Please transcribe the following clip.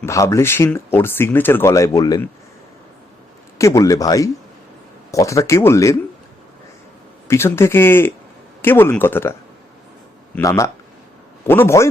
ভাবলেশহীন ওর signature গলায় বললেন, কে বললে ভাই? কথাটা কে বললেন? পিছন থেকে কে বললেন কথাটা? না না, কোনো ভয়।